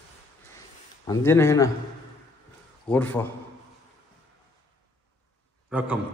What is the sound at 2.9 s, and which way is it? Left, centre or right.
Speech, centre.